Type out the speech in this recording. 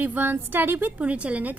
Everyone, study with Purnir চ্যানেলে।